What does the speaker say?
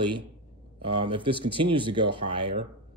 If this continues to go higher,